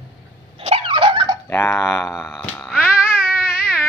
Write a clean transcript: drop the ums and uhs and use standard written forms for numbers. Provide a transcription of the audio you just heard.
Ya.